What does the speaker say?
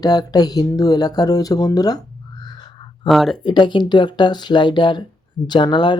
এটা একটা হিন্দু এলাকা রয়েছে বন্ধুরা। আর এটা কিন্তু একটা স্লাইডার জানালা।